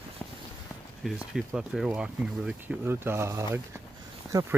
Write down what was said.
See, there's people up there walking a really cute little dog. Look how pretty.